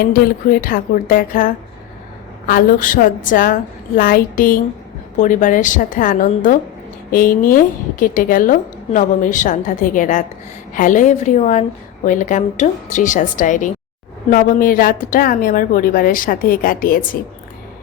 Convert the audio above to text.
প্যান্ডেল ঘুরে ঠাকুর দেখা, আলোকসজ্জা, লাইটিং, পরিবারের সাথে আনন্দ, এই নিয়ে কেটে গেল নবমীর সন্ধ্যা থেকে রাত। Hello everyone, welcome to Trisha's diary. নবমীর রাতটা আমি আমার পরিবারের সাথেই কাটিয়েছি।